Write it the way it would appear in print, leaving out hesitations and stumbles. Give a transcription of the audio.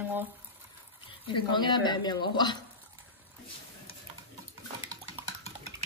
我是刚给他买面个话。